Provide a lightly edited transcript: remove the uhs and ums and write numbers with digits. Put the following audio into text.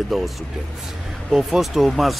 200. A fost o masă.